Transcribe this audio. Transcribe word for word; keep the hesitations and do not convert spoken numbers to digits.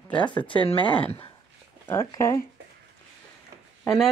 That's a Tin Man. Okay. And that